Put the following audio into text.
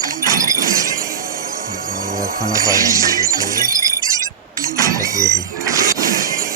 এখনও পাইলাম না কিছু। এটা দিয়ে দিই।